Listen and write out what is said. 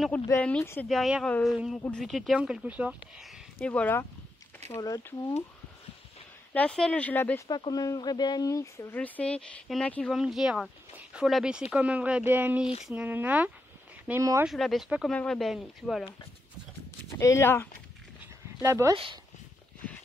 Une roue de BMX et derrière une roue de VTT en quelque sorte. Et voilà. Voilà tout. La selle, je la baisse pas comme un vrai BMX. Je sais, il y en a qui vont me dire, il faut la baisser comme un vrai BMX, nanana. Mais moi, je la baisse pas comme un vrai BMX, voilà. Et là, la bosse.